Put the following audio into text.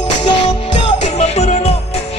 Copió el Maduro no.